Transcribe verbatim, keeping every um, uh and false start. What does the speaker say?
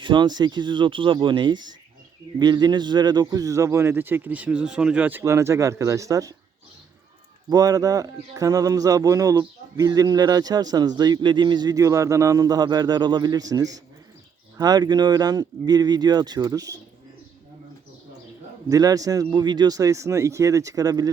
Şu an sekiz yüz otuz aboneyiz. Bildiğiniz üzere dokuz yüz abonede çekilişimizin sonucu açıklanacak arkadaşlar. Bu arada kanalımıza abone olup bildirimleri açarsanız da yüklediğimiz videolardan anında haberdar olabilirsiniz. Her gün öğlen bir video atıyoruz. Dilerseniz bu video sayısını ikiye de çıkarabilirsiniz.